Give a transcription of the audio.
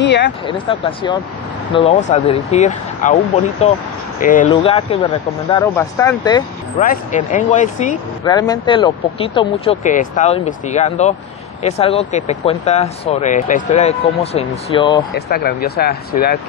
En esta ocasión nos vamos a dirigir a un bonito lugar que me recomendaron bastante, Rice en NYC. Realmente lo poquito mucho que he estado investigando es algo que te cuenta sobre la historia de cómo se inició esta grandiosa ciudad.